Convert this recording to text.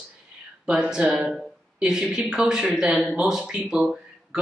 But if you keep kosher, then most people